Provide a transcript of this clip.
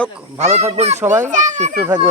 ভালো থাকবেন সবাই, সুস্থ থাকবেন।